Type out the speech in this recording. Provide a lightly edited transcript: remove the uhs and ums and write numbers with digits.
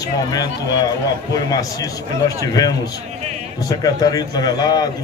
Nesse momento, o apoio maciço que nós tivemos do secretário Ítalo Avelar, do